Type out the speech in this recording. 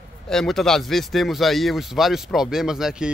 Muitas das vezes temos aí os vários problemas, né, que